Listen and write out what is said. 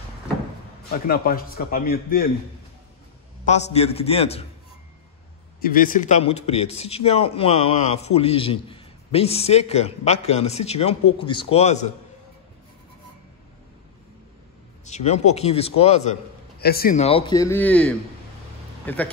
Aqui na parte do escapamento dele, passa o dedo aqui dentro e vê se ele tá muito preto. Se tiver uma fuligem bem seca, bacana. Se tiver um pouco viscosa, se tiver um pouquinho viscosa, é sinal que ele tá